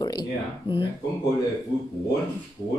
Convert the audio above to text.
Yeah，咁佢哋會管。